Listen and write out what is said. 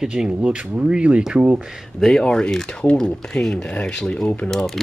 Packaging looks really cool. They are a total pain to actually open up.